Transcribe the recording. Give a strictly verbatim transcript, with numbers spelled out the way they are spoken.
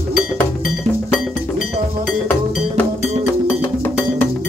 Finalement, déposer bateau.